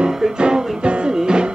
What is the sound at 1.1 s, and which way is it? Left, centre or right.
Music, right.